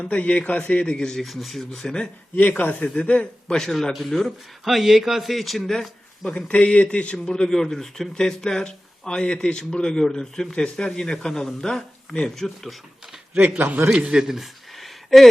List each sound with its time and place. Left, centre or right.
0.1 s a man's voice: left
1.2 s a man's voice: centre
2.5 s a man's voice: left
3.5 s a man's voice: centre
6.3 s a man's voice: left; by 12.7 s centre
14.0 s speech: centre